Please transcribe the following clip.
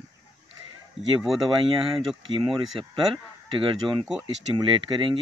ये वो दवाइयाँ हैं जो chemo receptor trigger zone को स्टिमुलेट करेंगी।